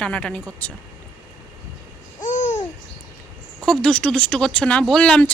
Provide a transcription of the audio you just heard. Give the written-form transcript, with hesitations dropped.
টানাটানি করছো, খুব দুষ্টু দুষ্টু করছো না? বললাম।